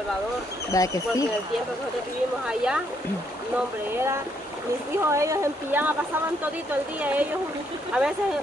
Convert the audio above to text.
Salvador. ¿Verdad que sí? Porque en el tiempo que nosotros vivimos allá, no hombre, era... Mis hijos, ellos en pijama pasaban todito el día, ellos a veces.